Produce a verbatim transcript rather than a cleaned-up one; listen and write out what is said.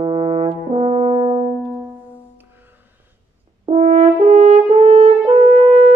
(no speech)